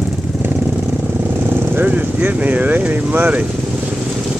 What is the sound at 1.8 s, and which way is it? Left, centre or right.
Vehicle, right.